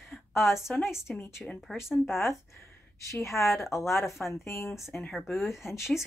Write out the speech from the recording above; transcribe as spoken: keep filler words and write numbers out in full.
Uh, so nice to meet you in person, Beth. She had a lot of fun things in her booth, and she's